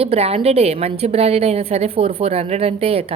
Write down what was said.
బ్రాండెడే, మంచి బ్రాండెడ్ అయినా సరే 400 అంటే.